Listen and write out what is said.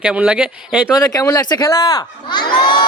কেমন লাগে। এই তোমাদের কেমন লাগছে খেলা?